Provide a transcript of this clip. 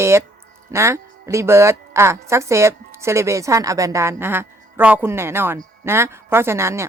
นะ Rebirth อ่ะ Success Celebration Abundance นะคะรอคุณแน่นอนนะ เพราะฉะนั้นเนี่ย